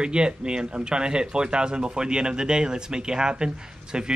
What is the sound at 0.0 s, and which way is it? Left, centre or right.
Speech, right.